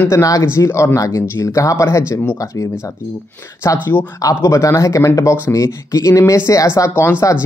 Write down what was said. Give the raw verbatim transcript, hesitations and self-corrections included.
अनंतनाग झील और नागिन झील कहां पर है? जम्मू कश्मीर में। साथियों साथियों आपको बताना है कमेंट बॉक्स में कि इनमें से ऐसा कौन सा झील।